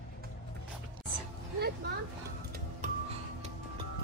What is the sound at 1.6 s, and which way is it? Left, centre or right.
Speech, right.